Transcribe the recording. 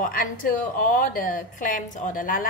Until all the clams or the lala.